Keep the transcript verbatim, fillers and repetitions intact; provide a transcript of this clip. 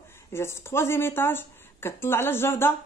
جات في troisième étage، كتطلع على الجرده.